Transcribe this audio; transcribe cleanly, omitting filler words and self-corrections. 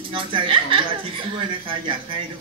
เงาใจของยาทิพย์ด้วยนะคะ อยากให้ทุก